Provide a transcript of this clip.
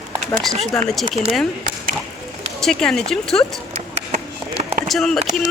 Bak şimdi şuradan da çekelim. Çek anneciğim, tut. Açalım bakayım.